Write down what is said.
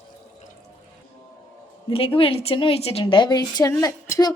ഇതിലേക്ക് വെളിച്ചെണ്ണ ഒഴിച്ചിട്ടുണ്ട്. വെളിച്ചെണ്ണ.